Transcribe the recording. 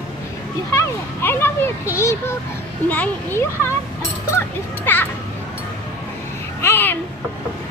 You have the end of your table, and then you have a foot is back. And.